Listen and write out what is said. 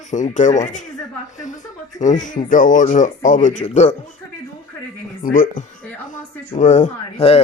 Cevat. Karadeniz'e baktığımızda Batı Karadeniz'in Cevat iç kesimleri, ABCD Orta ve Doğu Karadeniz'de, B Amasya, Çorum V hariç. H.